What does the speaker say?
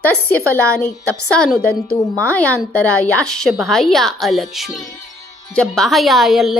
तस्य फलानि तपसा नुदन्तु मायांतरा याश्च बाह्या अलक्ष्मी। जब बाह्य।